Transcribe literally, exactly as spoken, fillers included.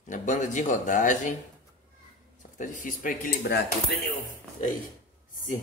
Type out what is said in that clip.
Na banda de rodagem. Só que tá difícil para equilibrar aqui o pneu. E aí? Sim.